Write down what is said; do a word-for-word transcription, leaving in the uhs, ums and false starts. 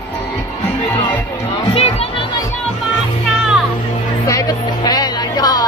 去跟他们要八卡。谁跟谁来要？